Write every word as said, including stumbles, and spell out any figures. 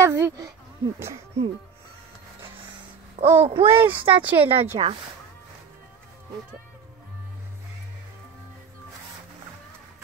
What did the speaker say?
Oh, questa ce l'ha già. Ok.